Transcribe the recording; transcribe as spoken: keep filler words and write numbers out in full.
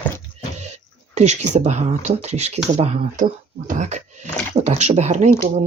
Трішки забагато, трішки забагато. Отак. Отак, щоб гарненько вони.